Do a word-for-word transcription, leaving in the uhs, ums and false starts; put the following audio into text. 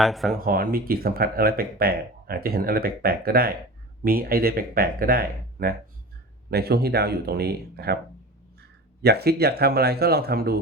างสังหรณ์มีจิตสัมผัสอะไรแปลกๆ อาจจะเห็นอะไรแปลกๆก็ได้ มีไอเดียแปลกๆก็ได้นะ ในช่วงที่ดาวอยู่ตรงนี้นะครับ อยากคิดอยากทำอะไรก็ลองทำดู